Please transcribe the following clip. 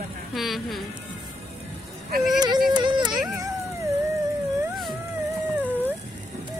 হুম হুম। আমি যেটা চেয়েছিলাম তো দিইনি।